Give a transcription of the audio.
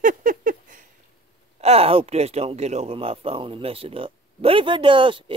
I hope this don't get over my phone and mess it up. But if it does,